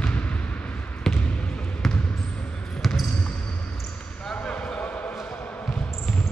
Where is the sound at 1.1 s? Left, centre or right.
Centre.